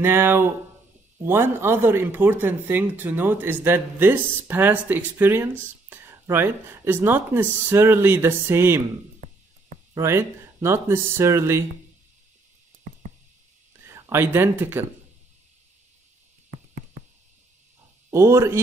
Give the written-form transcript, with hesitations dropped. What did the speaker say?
Now, one other important thing to note is that this past experience, right, is not necessarily the same, right? Not necessarily identical or